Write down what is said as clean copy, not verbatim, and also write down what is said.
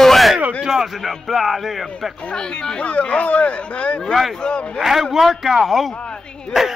At? Johnson, the blind hair back Where your hoe at, man? Right. At work, I hope. Yeah.